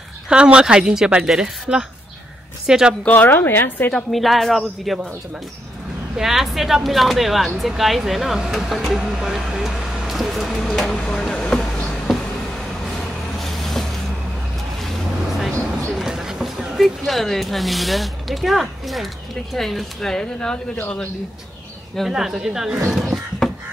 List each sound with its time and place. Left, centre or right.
0.3 s a woman's voice: centre
3.1 s a woman's voice: left
3.9 s speech: centre
6.1 s speech: centre
12.9 s vehicle: centre
16.7 s speech: centre
20.7 s a woman's voice: left
21.9 s a woman's voice: centre
22.8 s a sound: centre